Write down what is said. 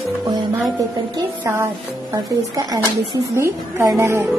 OMR paper के साथ और फिर इसका एनालिसिस भी करना है।